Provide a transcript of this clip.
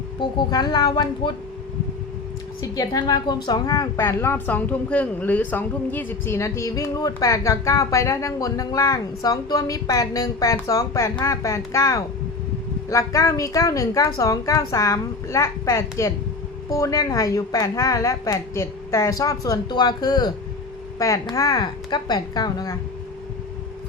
ปู่ขุขันธ์ลาววันพุธ 17 ธันวาคม 258 รอบ 2 ทุ่มครึ่ง หรือ 2 ทุ่ม 24 นาที วิ่งรูด 8 กับ 9 ไปได้ทั้งบนทั้งล่าง 2 ตัวมี 81 82 85 89 หลัก 9 มี 91 92 93 และ 87 ปูเน้นให้อยู่ 85 และ 87 แต่ชอบส่วนตัวคือ 85 กับ 89 นะคะ